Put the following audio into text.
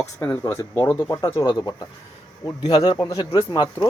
Box panel করা আছে, বড় দোপাট্টা, চওড়া দোপাট্টা। 2050-এর ড্রেস মাত্র।